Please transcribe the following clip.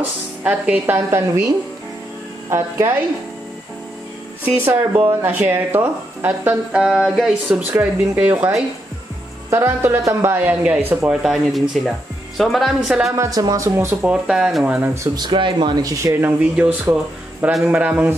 At kay Tantan Wing. At kay Cesar Bon Acierto. At guys, subscribe din kayo kay Tarantula Tambayan, guys. Supportahan nyo din sila. So maraming salamat sa mga sumusuporta, mga nag-subscribe, mga nag-share ng videos ko. Maraming maraming